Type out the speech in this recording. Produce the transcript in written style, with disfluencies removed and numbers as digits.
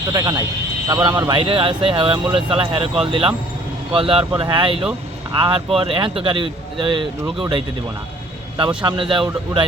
তো টাকা নাই। তারপর আমার বাইরে আছে, হ্যাঁ অ্যাম্বুলেন্স চালায়, হ্যাঁ কল দিলাম। কল দেওয়ার পর হ্যাঁ এলো। আহার পর এখন তো গাড়ি রোগী উঠাইতে দিব না। তারপর সামনে যায় উঠাই।